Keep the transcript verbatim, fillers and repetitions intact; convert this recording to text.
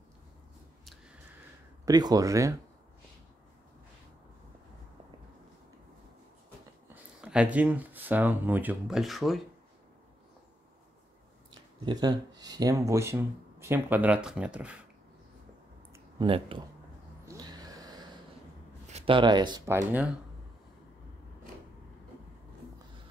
Прихожая. Один санузел большой, где-то семь-восемь, семь квадратных метров нетто. Вторая спальня.